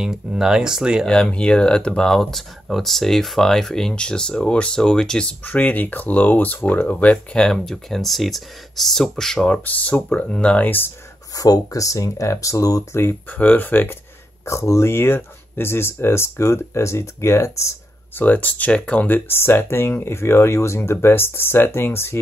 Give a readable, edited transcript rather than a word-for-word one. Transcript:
Nicely. I'm here at about, I would say, 5 inches or so, which is pretty close for a webcam. You can see it's super sharp, super nice, focusing absolutely perfect, clear. This is as good as it gets. So let's check on the setting if you are using the best settings.